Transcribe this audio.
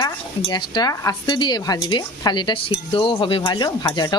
গ্যাসটা আস্তে দিয়ে ভাজবে, তাহলে এটা সিদ্ধও হবে ভালো, ভাজাটাও।